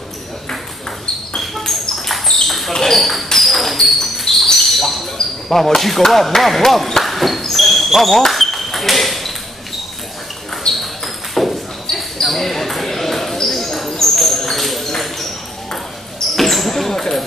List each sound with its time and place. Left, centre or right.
0.5 s ping: centre
1.6 s ping: centre
2.4 s basketball bounce: centre
2.7 s speech: centre
3.3 s a sound: centre
3.8 s basketball bounce: centre
5.1 s speech: centre
7.0 s basketball bounce: centre
8.3 s ping: centre
10.7 s a sound: left
11.4 s basketball bounce: centre
14.1 s a sound: centre
14.9 s ping: centre
16.3 s basketball bounce: centre